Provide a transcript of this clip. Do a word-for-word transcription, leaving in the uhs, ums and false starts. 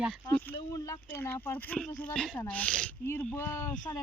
असलं ऊन लागतंय ना, फार पुढचं सुद्धा दिसेना. इरब.